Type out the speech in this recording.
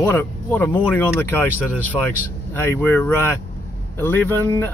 What a morning on the coast it is, folks. Hey, we're 11.